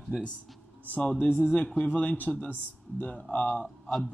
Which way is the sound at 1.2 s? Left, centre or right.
Left.